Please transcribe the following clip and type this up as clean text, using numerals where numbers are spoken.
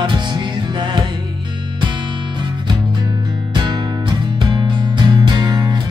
Tonight.